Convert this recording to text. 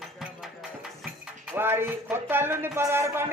వారి కొత్త అల్లుండి 16.